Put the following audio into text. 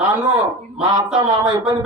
నన్ను మా అత్త మామ ఇబ్బంది.